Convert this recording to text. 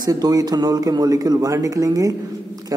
से दो इथेनॉल के मॉलिक्यूल बाहर निकलेंगे। क्या?